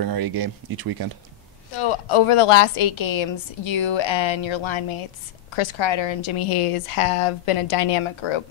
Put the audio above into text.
Bring our A game each weekend. So over the last 8 games, you and your line mates, Chris Kreider and Jimmy Hayes, have been a dynamic group.